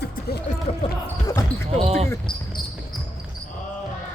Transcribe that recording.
아.